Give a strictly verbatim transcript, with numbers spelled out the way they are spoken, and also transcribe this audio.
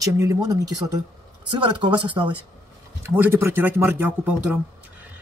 Ни лимоном, ни кислотой. Сыворотка у вас осталась. Можете протирать мордяку по утрам.